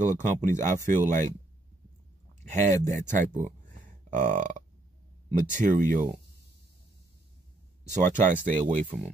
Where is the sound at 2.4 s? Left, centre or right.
Right.